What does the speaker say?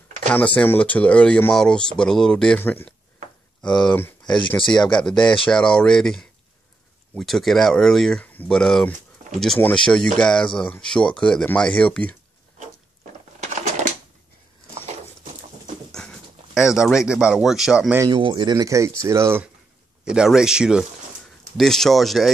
Kind of similar to the earlier models, but a little different. As you can see, I've got the dash out already. We took it out earlier, but we just want to show you guys a shortcut that might help you. As directed by the workshop manual, it indicates it directs you to discharge the